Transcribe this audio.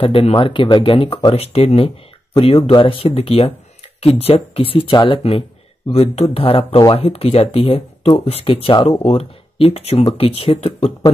Denmark के वैज्ञानिक Orsted ने प्रयोग द्वारा सिद्ध किया कि जब किसी चालक में विद्युत धारा प्रवाहित की जाती है तो उसके चारों ओर एक चुंबकीय क्षेत्र उत्पन्न।